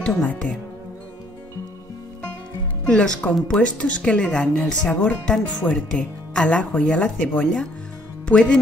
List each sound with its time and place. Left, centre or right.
0.0 s speech: centre
2.9 s speech: centre